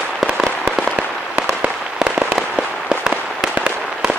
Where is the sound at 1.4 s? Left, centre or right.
Centre.